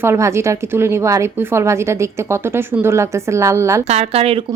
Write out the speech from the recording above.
ফল ভাজিটা আর কি তুলে নিব। আর এই পুঁই ফল ভাজিটা দেখতে কতটা সুন্দর লাগতেছে, লাল লাল। কার কার এরকম।